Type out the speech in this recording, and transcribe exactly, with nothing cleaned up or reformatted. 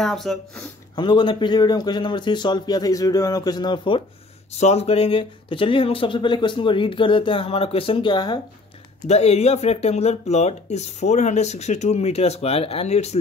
आप सब। हम लोगों ने पिछले वीडियो में question number three solve किया था, इस वीडियो में हम लोग question number four solve करेंगे। तो चलिए हम लोग सबसे पहले क्वेश्चन को रीड कर देते हैं। हमारा क्वेश्चन क्या है, the area of rectangular plot is four hundred sixty two metre square and its.